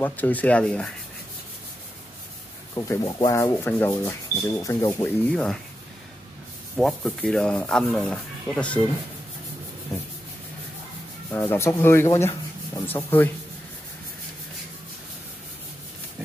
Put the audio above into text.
Bác chơi xe thì không thể bỏ qua bộ phanh dầu rồi, một cái bộ phanh dầu của Ý và bóp cực kỳ là ăn là rất là sướng. Giảm sóc hơi các bác nhé, giảm sóc hơi.